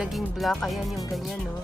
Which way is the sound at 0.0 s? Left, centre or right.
Centre.